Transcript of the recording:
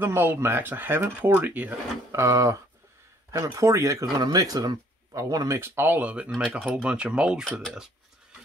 The MoldMax, I haven't poured it yet. Haven't poured it yet because when I mix it, I want to mix all of it and make a whole bunch of molds for this.